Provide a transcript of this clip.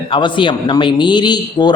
அவசியம். நம்மை மீறி ஓர்